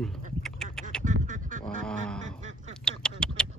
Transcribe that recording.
Wow.